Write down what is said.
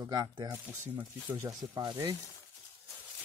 Jogar a terra por cima aqui que eu já separei.